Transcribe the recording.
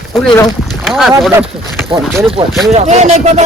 શું કહી રહ્યો? આ 500 ની 500 ની રાખો. એ નહીં.